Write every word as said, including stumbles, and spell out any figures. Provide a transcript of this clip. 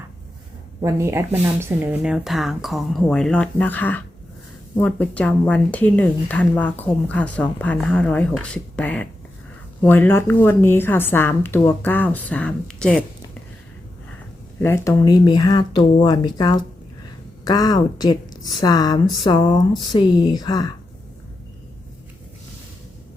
วันนี้แอดมานำเสนอแนวทางของหวยล็อตนะคะ งวดประจำวันที่หนึ่งธันวาคมค่ะ สองพันห้าร้อยหกสิบแปด หวยล็อตงวดนี้ค่ะ สาม ตัว เก้า สาม เจ็ด และตรงนี้มี ห้า ตัวมี เก้า เก้า เจ็ด สาม สอง สี่ ค่ะ